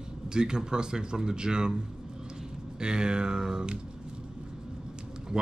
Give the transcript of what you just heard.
Decompressing from the gym and